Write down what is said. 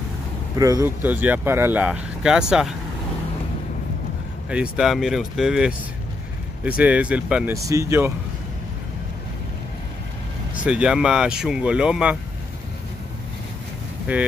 Productos ya para la casa. Ahí está, miren ustedes. Ese es el panecillo. Se llama Shungoloma.